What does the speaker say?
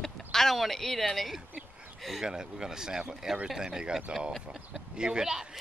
I don't want to eat any. We're gonna sample everything they got to offer. No, we're not.